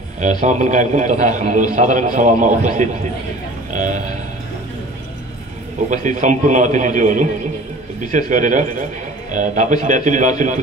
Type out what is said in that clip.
समापन कार्यक्रम तथा हाम्रो साधारण सभामा उपस्थित सम्पूर्ण अतिथिज्यूहरू, विशेष गरेर धापसी ब्याचुली बाँसुरी।